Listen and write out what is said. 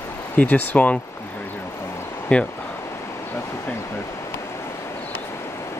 He just swung. He's right here in front of us. Yeah. That's the same fish.